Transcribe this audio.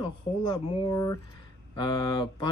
A whole lot more.